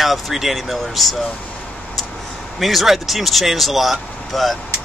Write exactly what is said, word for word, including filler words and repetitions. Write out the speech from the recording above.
Have three Danny Millers, so. I mean, he's right. The team's changed a lot, but.